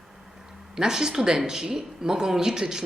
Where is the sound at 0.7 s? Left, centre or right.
Centre.